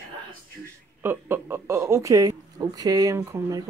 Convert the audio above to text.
Okay. Okay, I'm coming back.